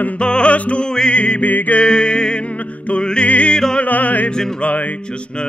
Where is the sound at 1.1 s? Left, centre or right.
Left.